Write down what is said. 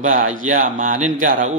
Ayaa maalin gaara u.